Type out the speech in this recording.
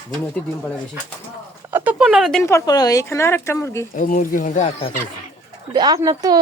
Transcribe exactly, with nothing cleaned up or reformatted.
বুনতে ডিম পাড়ে বেশি। ও তো পনেরো দিন পর পর। এখানে আর একটা মুরগি। ওই মুরগি হতে আটটা খাইছে। আপনার তো।